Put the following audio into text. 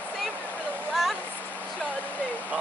Saved it for the last shot of the day.